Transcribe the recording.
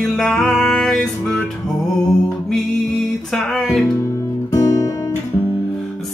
Lies, but hold me tight.